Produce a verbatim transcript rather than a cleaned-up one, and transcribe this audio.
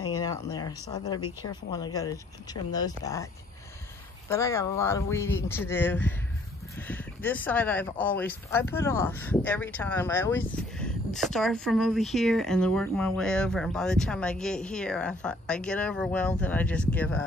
Hanging out in there. So I better be careful when I go to trim those back. But I got a lot of weeding to do. This side I've always, I put off every time. I always start from over here and then work my way over. And by the time I get here, I thought I get overwhelmed and I just give up.